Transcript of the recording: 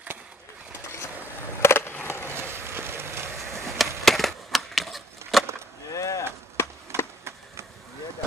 Yeah.